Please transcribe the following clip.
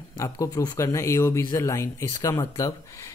आपको प्रूफ करना है AOB is a line. इसका मतलब